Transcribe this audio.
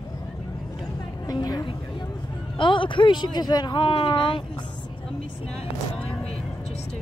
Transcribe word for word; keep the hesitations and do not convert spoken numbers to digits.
And yeah. Oh, the cruise ship just went honk. I'm missing out on time with just doing.